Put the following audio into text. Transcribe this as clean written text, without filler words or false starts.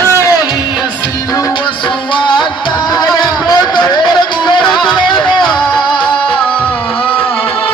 సిలువ సువార్త. ప్రోత్సాహం కొరకు.